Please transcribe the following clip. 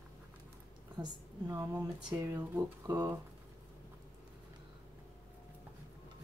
as normal material would go.